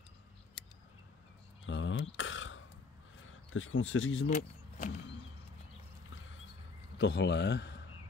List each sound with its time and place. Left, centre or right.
1.7 s throat clearing: left
3.5 s speech: left
4.3 s speech: left
7.0 s a man's voice: left